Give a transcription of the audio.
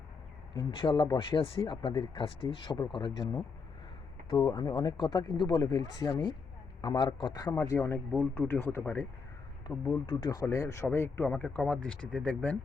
ইনশাল্লাহ বসে আছি আপনাদের কাজটি সফল করার জন্য। তো আমি অনেক কথা কিন্তু বলে ফেলছি, আমি আমার কথার মাঝে অনেক ভুল ত্রুটি হতে পারে। তো ভুল ত্রুটি হলে সবাই একটু আমাকে ক্ষমার দৃষ্টিতে দেখবেন।